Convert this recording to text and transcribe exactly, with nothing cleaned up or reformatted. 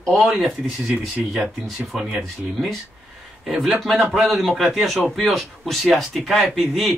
Όλη αυτή τη συζήτηση για την Συμφωνία της Λίμνης. Ε, βλέπουμε έναν πρόεδρο Δημοκρατίας ο οποίος ουσιαστικά επειδή